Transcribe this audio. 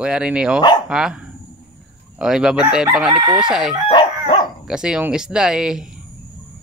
Kuya Rene, oh, ha? O, ibabantayan pa nga ni Pusa eh. Kasi yung isda eh.